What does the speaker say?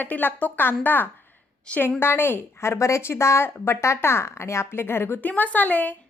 लागतो कांदा, शेंगदाणे, हरभऱ्याची डाळ, बटाटा आणि आपले घरगुती मसाले.